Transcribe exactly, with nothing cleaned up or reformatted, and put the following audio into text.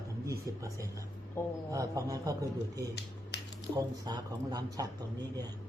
ถึงยี่สิบเปอร์เซ็นต์แล้ว โอ้ เอ่อเพราะงั้นก็คืออยู่ที่ องศาของหลังฉากตรงนี้เนี่ย